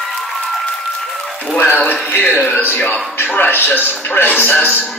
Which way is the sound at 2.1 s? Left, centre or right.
Left.